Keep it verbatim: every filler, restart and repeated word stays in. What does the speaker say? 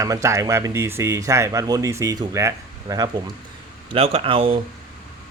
มันจ่ายออกมาเป็น DC ใช่วัดโวลต์ DC ถูกแล้วนะครับผม แล้วก็เอา